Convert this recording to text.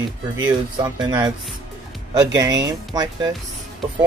Reviewed something that's a game like this before.